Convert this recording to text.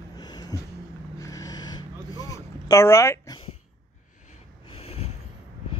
How's it going? All right.